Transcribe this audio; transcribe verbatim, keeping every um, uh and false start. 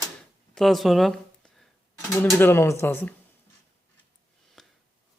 Daha sonra bunu vidalamamız lazım.